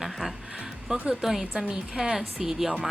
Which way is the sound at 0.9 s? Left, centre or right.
Centre.